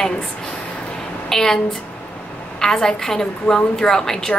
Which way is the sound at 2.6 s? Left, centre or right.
Centre.